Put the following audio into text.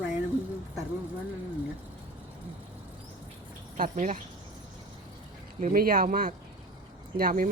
ไรนะมึงตัดลงนั้นนั่นนะ ตัดไหมล่ะ หรือไม่ยาวมาก ยาวไม่